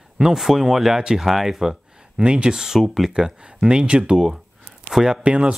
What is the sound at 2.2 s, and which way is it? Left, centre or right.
Speech, right.